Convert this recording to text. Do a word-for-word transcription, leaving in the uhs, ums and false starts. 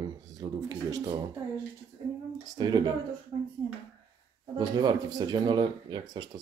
Z lodówki, wiesz, to Wydaje, że jeszcze, nie wiem, z tej ryby. Na dole to już chyba nic nie ma. Na dole Do zmywarki wsadziłem, no ale jak chcesz, to.